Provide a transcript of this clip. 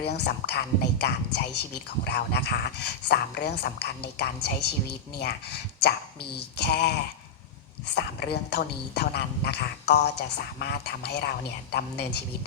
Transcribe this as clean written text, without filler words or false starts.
รื่องสำคัญในการใช้ชีวิตของเรานะคะ3เรื่องสำคัญในการใช้ชีวิตเนี่ยจะมีแค่3เรื่องเท่านี้เท่านั้นนะคะ ก็จะสามารถทำให้เราเนี่ยดำเนินชีวิต